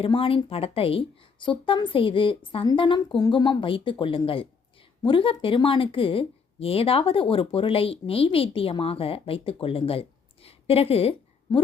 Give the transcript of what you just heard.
பெருமானின் படத்தை சுத்தம் செய்து சந்தனம் குங்குமம் வைத்து கொள்ளுங்கள். முருகப்பெருமானுக்கு ஏதாவது ஒரு பொருளை நெய்வேத்தியமாக வைத்து கொள்ளுங்கள். பிறகு.